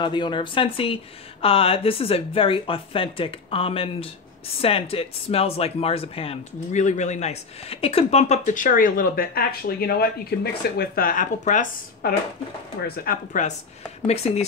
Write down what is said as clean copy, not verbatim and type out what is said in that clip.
The owner of Scentsy. This is a very authentic almond scent. It smells like marzipan. Really, really nice. It could bump up the cherry a little bit. Actually, you know what? You can mix it with Apple Press. I don't, where is it? Apple Press. Mixing these.